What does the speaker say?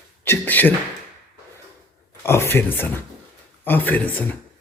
Çık dışarı. Aferin sana. Aferin sana.